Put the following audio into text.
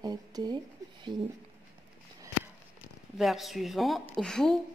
Était fini. Verbe suivant, vous.